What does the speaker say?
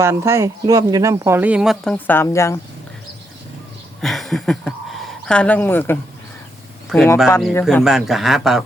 บาลไทยรวมอยู่นำพอลี่หมดทั้งสามอย่าง หาลังมือก็ เพื่อนบ้าน หัวปั่นอยู่ นี่เพื่อนบ้านก็หาปลา